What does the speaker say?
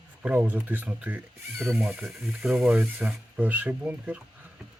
Вправо затиснути і тримати. Відкривається перший бункер.